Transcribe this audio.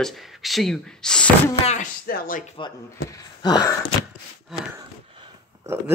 Make sure you smash that like button.